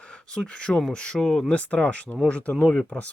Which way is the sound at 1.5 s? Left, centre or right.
Left.